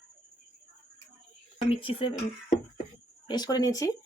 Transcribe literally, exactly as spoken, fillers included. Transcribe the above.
মিক্সিতে পেস্ট করে নিয়েছি।